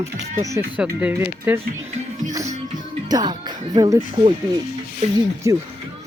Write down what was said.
169 теж. Так, великодній відділ.